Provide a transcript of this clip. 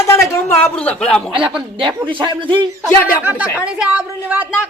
દાડે ગામમાં આબરૂ છે ભલા મોણ. અલ્યા પણ ડેપ્યુટી સાહેબ નથી? ક્યાં ડેપ્યુટી સાહેબ? ઘણી છે, આબરૂની વાત ના.